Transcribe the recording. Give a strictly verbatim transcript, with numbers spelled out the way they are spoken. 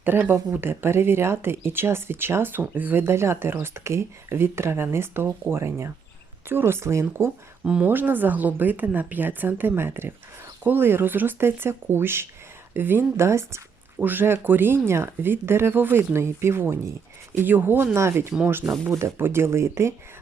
Треба буде перевіряти і час від часу видаляти ростки від трав'янистого кореня. Цю рослинку можна заглубити на п'ять сантиметрів. Коли розростеться кущ, він дасть уже коріння від деревовидної півонії, і його навіть можна буде поділити.